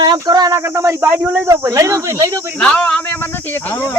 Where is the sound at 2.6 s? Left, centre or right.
Centre.